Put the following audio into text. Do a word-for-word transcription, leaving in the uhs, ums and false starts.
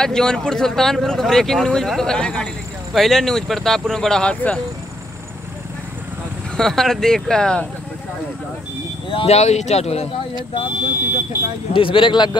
जौनपुर सुल्तानपुर को breaking news, पहले news Pratappur में बड़ा हादसा। और देखा जाओ स्टार्ट हो जाए, डिस्क ब्रेक लग।